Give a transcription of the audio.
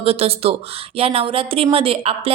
बघत असतो. या नवरात्रीमध्ये आपल्या.